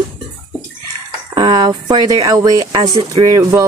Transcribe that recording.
Further away as it revolves.